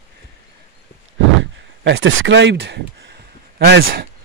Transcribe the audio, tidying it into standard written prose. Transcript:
It's described as